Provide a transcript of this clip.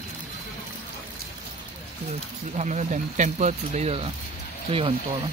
这个是他们的 temple 之类的了，就有很多了。